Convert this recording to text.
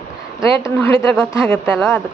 Rate ನೋಡಿದರೆ ಗೊತ್ತಾಗುತ್ತೆ ಅಲ್ವಾ ಅದಕ್ಕೆ.